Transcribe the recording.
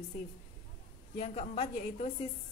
Yang keempat yaitu.